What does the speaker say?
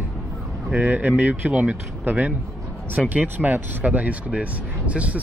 É meio quilômetro, tá vendo? São 500 metros cada risco desse. Não sei se vocês